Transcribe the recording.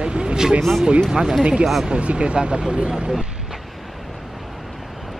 Thank you very much for you, madam. Thank you for Secret Santa for you, madam.